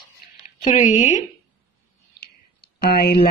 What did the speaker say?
3. I